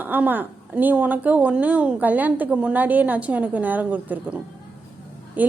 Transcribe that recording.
ஆமாம், நீ உனக்கு ஒன்று உன் கல்யாணத்துக்கு முன்னாடியே நாச்சும் எனக்கு நேரம் கொடுத்துருக்கணும்.